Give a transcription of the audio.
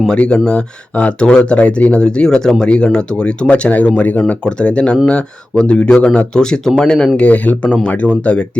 ಮರಿಗಳನ್ನ ತಗೊಳ್ಳೋ ಥರ ಇದ್ರೆ, ಏನಾದರೂ ಇದ್ರೆ ಇವ್ರ ಹತ್ರ ಮರಿಗಳನ್ನ ತಗೋರಿ, ತುಂಬ ಚೆನ್ನಾಗಿರೋ ಮರಿಗಳನ್ನ ಕೊಡ್ತಾರೆ ಅಂತ ನನ್ನ ಒಂದು ವಿಡಿಯೋಗಳನ್ನ ತೋರಿಸಿ ತುಂಬಾ ನನಗೆ ಹೆಲ್ಪನ್ನು ಮಾಡಿರುವಂಥ ವ್ಯಕ್ತಿ.